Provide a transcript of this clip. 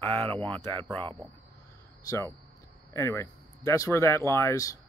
I don't want that problem. So anyway, that's where that lies.